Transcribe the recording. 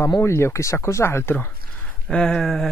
Moglie o chissà cos'altro.